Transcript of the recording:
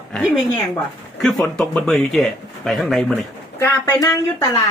ยิ้มแห้งๆ บ่ คือฝนตกเบิดมื้ออยู่เจ๊ ไปทางใดมื้อนี่ กะไปนั่งอยู่ตลา